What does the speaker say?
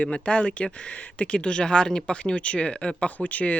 Метеликів, такі дуже гарні пахучі.